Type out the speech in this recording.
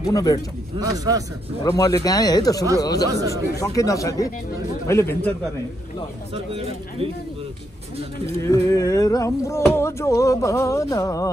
पुनः भेट्छौँ। र मैले गाएँ है त, सुरु सके नसके मैले भेन्चर गरेँ। ए राम्रो जोबन।